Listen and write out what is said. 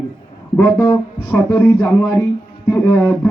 গত 17ই জানুয়ারি।